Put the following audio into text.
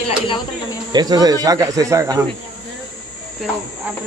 Y la otra también. Esto se saca, se saca. Ajá. Pero.